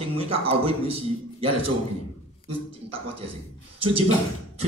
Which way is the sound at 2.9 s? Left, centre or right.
Centre.